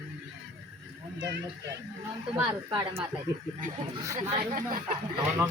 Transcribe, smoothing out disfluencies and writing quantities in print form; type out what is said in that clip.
નામ તો મારું જ પાડે માતાજી, મારું જ નામ પાડે. તમારું નામ?